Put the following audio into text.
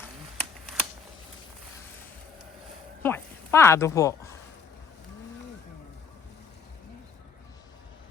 ห่วยป้าตัวพวก